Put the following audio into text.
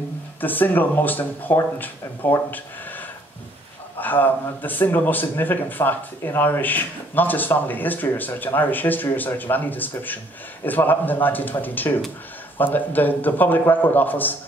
The single most the single most significant fact in Irish, not just family history research, in Irish history research of any description, is what happened in 1922, when the Public Record Office.